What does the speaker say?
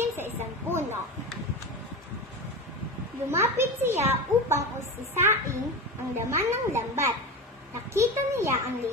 Sa isang puno. Lumapit siya upang usisain ang laman ng lambat. Nakita niya ang